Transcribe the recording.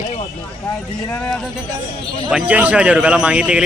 85,000 रुपयाला मागितले गेले.